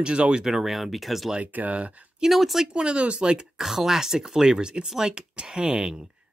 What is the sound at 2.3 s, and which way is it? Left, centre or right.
Speech, centre.